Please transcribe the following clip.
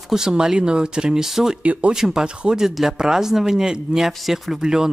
Вкусом малинового тирамису и очень подходит для празднования Дня всех влюбленных.